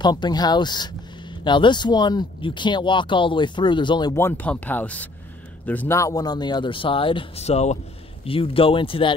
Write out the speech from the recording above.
Pumping house. Now this one, you can't walk all the way through. There's only one pump house. There's not one on the other side. So you'd go into that